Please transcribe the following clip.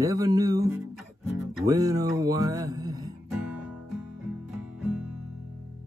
Never knew when or why.